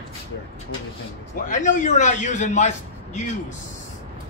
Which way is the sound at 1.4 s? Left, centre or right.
Left.